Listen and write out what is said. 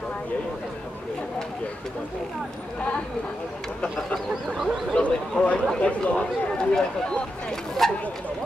All right, thanks a lot.